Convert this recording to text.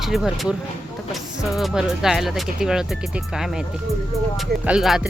Actually भरपूर. तर कसं जायला तर किती वेळ होतो, किती काय माहिती. काल रात्री.